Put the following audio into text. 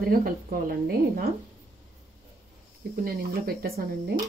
మాదిరిగా కలుపుకోవాలండి ఇలా. ఇప్పుడు నేను ఇందులో పెట్టేశానండి.